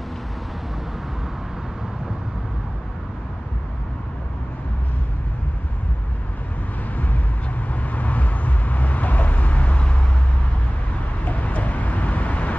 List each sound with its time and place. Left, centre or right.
7.6 s vehicle: left
11.2 s vehicle: left